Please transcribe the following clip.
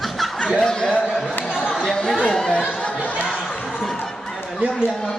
เยอะเยอะเรียงไม่ถูกเลย เรียบเรียงมา